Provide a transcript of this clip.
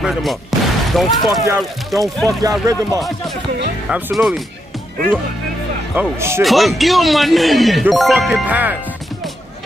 Rhythm up. Don't fuck y'all rhythm up. Absolutely. Oh shit. Fuck you, my nigga. Your fucking pass.